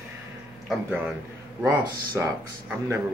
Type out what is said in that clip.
I'm done. Raw sucks. I'm never.